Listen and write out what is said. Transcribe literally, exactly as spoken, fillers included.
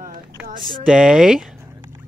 Stay.